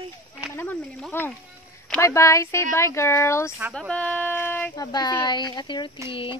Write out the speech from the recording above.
Ay, manamon man nimo. Oh. Bye-bye. Say bye, girls. Bye-bye. Bye-bye. Ate Ruthie.